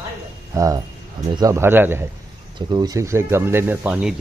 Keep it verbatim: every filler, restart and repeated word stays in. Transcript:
हाँ, हमेशा भरा रहे, क्योंकि उसी से गमले में पानी।